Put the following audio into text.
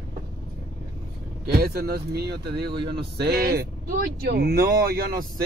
Que eso no es mío, te digo, yo no sé. Es tuyo. No, yo no sé.